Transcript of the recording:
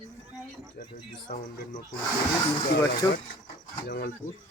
চ্যাটার্জি সাউন্ডের নতুন বুঝতে পারছো? জামালপুর।